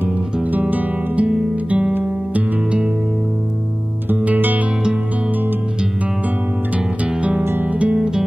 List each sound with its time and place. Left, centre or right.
0.5 s guitar: right
1.2 s music: right
4.2 s music: right
7.2 s music: right
8.0 s music: centre